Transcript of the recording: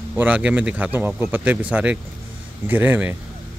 और आगे मैं दिखाता हूँ आपको, पत्ते भी सारे गिरे हुए हैं।